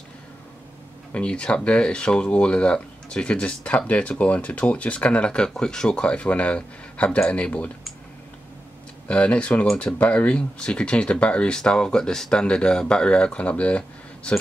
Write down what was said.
When you tap there, it shows all of that. So you could just tap there to go into torch. It's kind of like a quick shortcut if you want to have that enabled. Next, we want to go into battery. So you could change the battery style. I've got the standard battery icon up there. So if